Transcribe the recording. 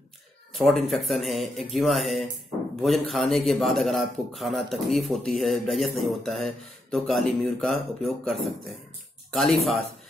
Throat infection है, eczema है, भोजन खाने के बाद अगर आपको खाना तकलीफ होती है, डाइजेस्ट नहीं होता है, तो काली म्यूर का उपयोग कर सकते हैं। काली फास।